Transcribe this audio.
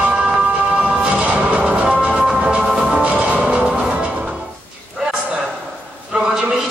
No jasne. Prowadzimy.